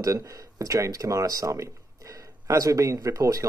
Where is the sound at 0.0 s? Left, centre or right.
Right.